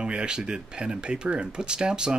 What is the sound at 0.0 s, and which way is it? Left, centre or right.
Speech, centre.